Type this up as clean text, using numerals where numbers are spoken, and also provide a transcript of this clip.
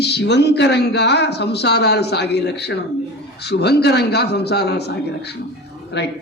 శివంకరంగా సంసారాలు సాగే లక్షణం, శుభంకరంగా సంసారాలు సాగే లక్షణం. రైట్.